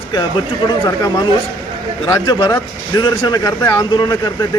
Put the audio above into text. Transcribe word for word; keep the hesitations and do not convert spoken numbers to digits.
बच्चू कडूंसारखा माणूस राज्यभरात निदर्शनं करताय, आंदोलनं करताय. ते.